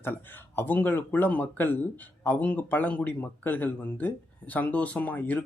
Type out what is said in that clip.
அவங்களுக்குள்ள மக்கள், அவங்க பழங்குடி மக்கள்கள் வந்து சந்தோஷமாக.